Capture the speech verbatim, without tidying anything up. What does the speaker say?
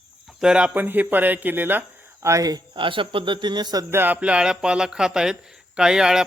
तर आपण हे पर्याय केलेला आहे. अशा पद्धतीने सध्या आपल्या आळ्या पाला खात आहेत. काही आळ्या.